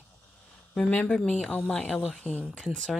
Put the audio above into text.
Remember me, O my Elohim, concerning